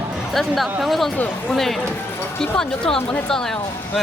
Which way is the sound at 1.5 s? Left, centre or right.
Centre.